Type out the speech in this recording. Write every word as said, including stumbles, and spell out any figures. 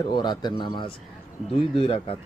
ও রাতের নামাজ দুই দুই রাকাত।